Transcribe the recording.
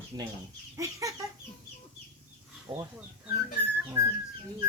หนึ่ง โอ้ย